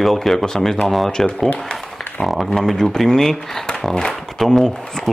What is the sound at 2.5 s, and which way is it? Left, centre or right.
Speech, centre.